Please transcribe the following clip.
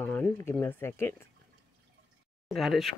On. Give me a second. Got it.